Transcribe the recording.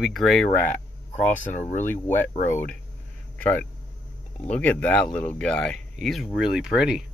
Gray rat crossing a really wet road. Try it. Look at that little guy. He's really pretty.